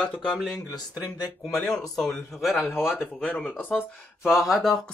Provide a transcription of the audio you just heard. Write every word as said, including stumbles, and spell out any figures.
وكاملينج، ال Stream Deck، ومليون قصة وغير عن الهواتف وغيره من القصص. فهذا.